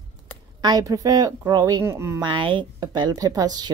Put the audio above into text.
I prefer growing my bell peppers.